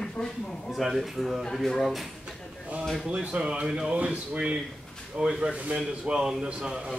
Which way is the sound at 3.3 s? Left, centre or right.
Centre.